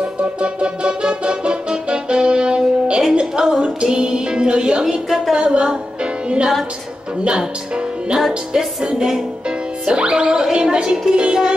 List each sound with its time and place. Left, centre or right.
0.0 s music: right
3.2 s a woman's voice: right
6.2 s music: right
7.2 s speech: right
8.5 s music: centre
9.8 s a woman's voice: right